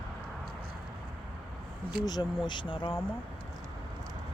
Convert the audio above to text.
Дуже мощна рама.